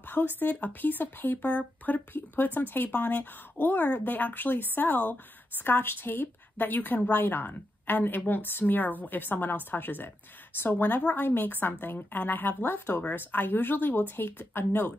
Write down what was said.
Post-it, a piece of paper, put some tape on it, or they actually sell Scotch tape that you can write on and it won't smear if someone else touches it. So whenever I make something and I have leftovers, I usually will take a note.